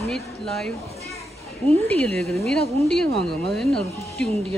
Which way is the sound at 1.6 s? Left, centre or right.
Centre.